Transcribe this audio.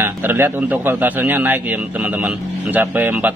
Nah, terlihat untuk voltasenya naik ya teman-teman, mencapai